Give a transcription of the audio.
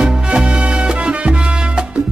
(no speech)